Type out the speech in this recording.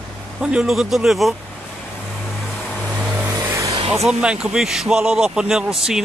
When you look at the river, as a man could be swallowed up and never seen.